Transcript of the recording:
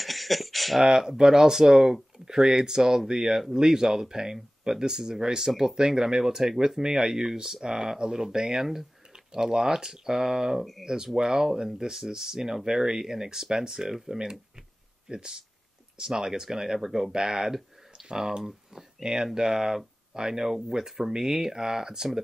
But also creates all the, relieves all the pain. But this is a very simple thing that I'm able to take with me. I use a little band a lot as well. And this is, very inexpensive. I mean, it's not like it's going to ever go bad. And I know for me, some of the